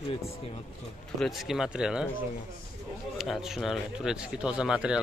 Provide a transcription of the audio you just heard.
Турецкий material. Турецкий material, ha? Ha, tushunarli. Турецкий toza material.